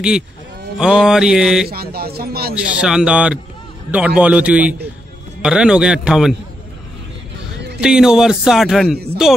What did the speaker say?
की और ये शानदार डॉट बॉल होती हुई, रन हो गए 58। 3 over 60 run, 2।